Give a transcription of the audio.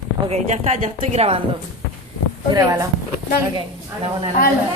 Ok, ya está, ya estoy grabando. Grábalo. Dale. Ok, la una, la.